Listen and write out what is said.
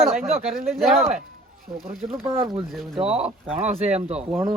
લઈને જાઓ, ઘરે લઈને જાઓ હવે. છોકરો કેટલું પાવરફુલ છે. તો ભણો છે એમ તો. પોણું.